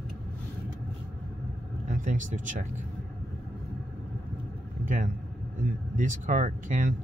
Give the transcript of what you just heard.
And things to check. Again, this car can